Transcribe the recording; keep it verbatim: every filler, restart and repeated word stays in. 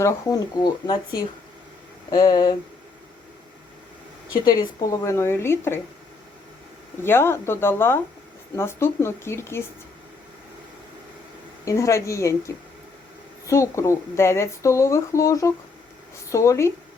Рахунку на цих е, чотири з половиною літри я додала наступну кількість інгредієнтів. Цукру дев'ять столових ложок, солі.